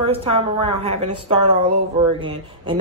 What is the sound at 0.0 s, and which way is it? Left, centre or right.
A woman's voice, centre.